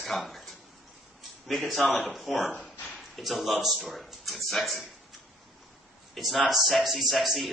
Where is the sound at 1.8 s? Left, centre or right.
Left.